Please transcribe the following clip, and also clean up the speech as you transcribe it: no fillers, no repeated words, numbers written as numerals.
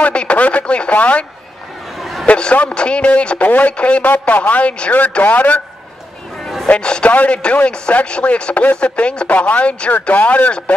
Would be perfectly fine if some teenage boy came up behind your daughter and started doing sexually explicit things behind your daughter's back?